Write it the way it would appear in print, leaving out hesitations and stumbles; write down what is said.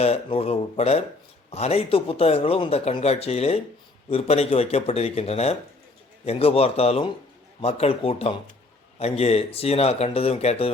நூல்கள் உட்பட அனைத்து புத்தகங்களும் இந்த கண்காட்சியிலே விற்பனைக்கு வைக்கப்பட்டிருக்கின்றன. எங்கு பார்த்தாலும் மக்கள் கூட்டம். அங்கே சீனா கண்டதும் கேட்டதும்.